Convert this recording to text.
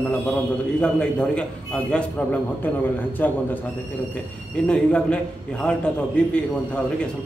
ಎಲ್ಲ ಬರುವಂಥದ್ದು. ಈಗಾಗಲೇ ಇದ್ದವರಿಗೆ ಆ ಗ್ಯಾಸ್ ಪ್ರಾಬ್ಲಮ್, ಹೊಟ್ಟೆ ನೋವೆಲ್ಲ ಹೆಚ್ಚಾಗುವಂಥ ಸಾಧ್ಯತೆ ಇರುತ್ತೆ. ಇನ್ನು ಈಗಾಗಲೇ ಈ ಹಾರ್ಟ್ ಅಥವಾ BP ಇರುವಂಥವರಿಗೆ ಸ್ವಲ್ಪ.